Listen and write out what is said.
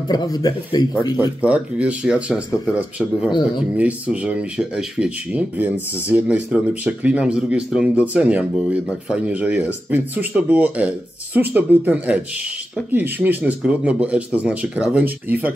Naprawdę w tej chwili. Tak. Wiesz, ja często teraz przebywam w takim miejscu, że mi się E świeci, więc z jednej strony przeklinam, z drugiej strony doceniam, bo jednak fajnie, że jest. Więc cóż to było E? Cóż to był ten Edge? Taki śmieszny skrót, no bo Edge to znaczy krawędź i faktycznie